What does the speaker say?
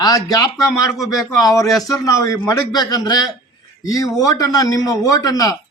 ಆ ಜ್ಞಾಪಕ ಮಾಡ್ಕೋಬೇಕು. ಅವ್ರ ಹೆಸರು ನಾವು ಮಡಗಬೇಕಂದ್ರೆ ಈ ಓಟನ್ನು, ನಿಮ್ಮ ಓಟನ್ನು.